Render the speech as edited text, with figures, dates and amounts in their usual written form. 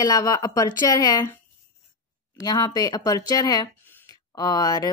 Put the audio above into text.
अलावा अपर्चर है, यहाँ पे अपर्चर है और